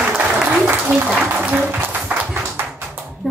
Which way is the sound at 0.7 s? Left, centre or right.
Right.